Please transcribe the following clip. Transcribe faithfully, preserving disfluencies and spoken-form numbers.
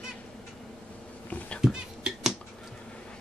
Вот так.